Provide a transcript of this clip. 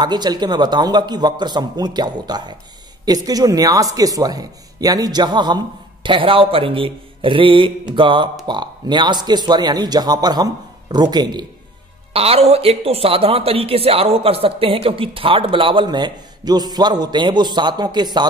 आगे चल के मैं बताऊंगा कि वक्र संपूर्ण क्या होता है। इसके जो न्यास के स्वर हैं, यानी जहां हम ठहराव करेंगे, रे ग पा, न्यास के स्वर यानी जहां पर हम रुकेंगे। आरोह एक तो साधारण तरीके से आरोह कर सकते हैं, क्योंकि थाट बिलावल में जो स्वर होते हैं वो सातों के सात।